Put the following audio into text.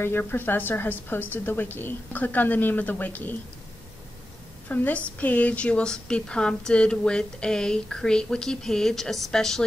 Your professor has posted the wiki. Click on the name of the wiki. From this page, you will be prompted with a Create Wiki page, especially.